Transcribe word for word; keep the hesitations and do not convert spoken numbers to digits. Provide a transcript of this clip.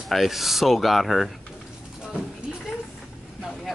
I so got her. So do we need this? No, we have.